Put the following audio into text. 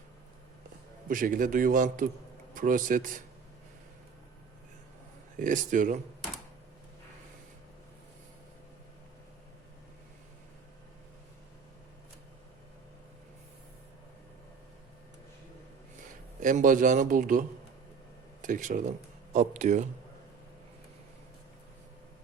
Bu şekilde do you want to proceed? Yes diyorum. En bacağını buldu. Tekrardan up diyor.